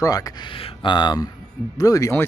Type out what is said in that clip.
Truck. Really the only